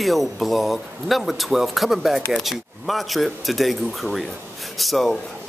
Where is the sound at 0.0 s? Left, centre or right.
Centre.